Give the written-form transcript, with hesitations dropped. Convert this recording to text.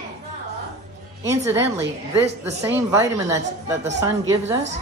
Incidentally, the same vitamin that the sun gives us.